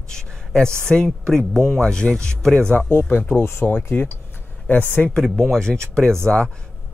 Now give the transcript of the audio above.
É sempre bom a gente prezar. Opa, entrou o som aqui. É sempre bom a gente prezar.